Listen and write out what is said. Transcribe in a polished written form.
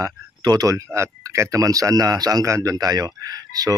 Tutol at kahit naman saan ka, doon tayo. So